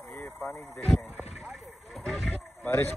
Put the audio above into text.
ये पानी भी देखें बारिश।